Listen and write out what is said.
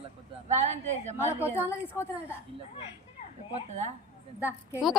Volunteers. మళ్ళీ కొత్త దాంట్లో తీసుకొస్తారట. కొత్తదా? దా, కేక్.